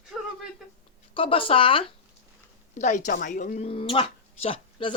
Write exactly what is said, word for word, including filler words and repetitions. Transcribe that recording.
Що робити? Кобаса. Дай цьомаю. Муа. Все, вже.